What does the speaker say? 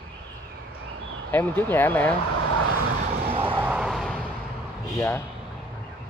Em trước nhà anh nè. Dạ.